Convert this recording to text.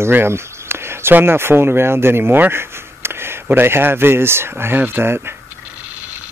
The rim. So I'm not fooling around anymore. What I have is, I have that.